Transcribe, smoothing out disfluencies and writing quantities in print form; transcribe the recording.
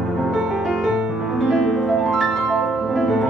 (no speech)